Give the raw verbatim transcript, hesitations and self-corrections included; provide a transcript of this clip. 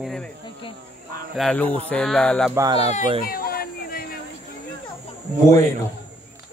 Las luces, la, la vara, pues. Bueno.